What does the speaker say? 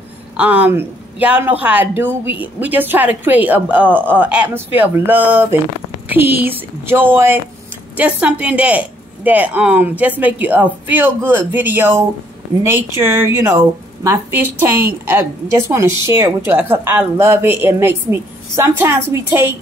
Y'all know how I do. We just try to create a atmosphere of love and peace, joy, just something that just make you a feel good video. Nature, you know, my fish tank. I just want to share it with you because I love it. It makes me, sometimes we take